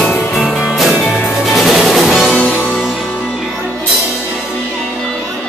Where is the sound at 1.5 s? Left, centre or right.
Centre.